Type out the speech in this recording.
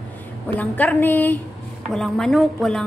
Walang karne, walang manok, walang